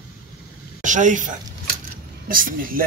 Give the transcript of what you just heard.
شايفك. بسم الله.